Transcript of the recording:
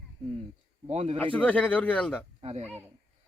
బాగుంది వెరైటీ. అచ్చు దోశ అనేది ఎవరికి తెలదు. అదే అదే అదే.